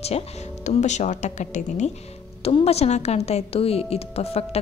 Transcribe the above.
ತುಂಬ ಶಾರ್ಟಾಗಿ ಕಟ್ಟಿದ್ದೀನಿ. ತುಂಬ ಚೆನ್ನಾಗಿ ಕಾಣ್ತಾಯಿತ್ತು ಇದು ಪರ್ಫೆಕ್ಟಾಗಿ.